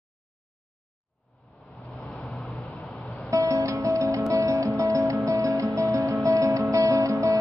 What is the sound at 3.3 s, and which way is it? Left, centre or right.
Music, right.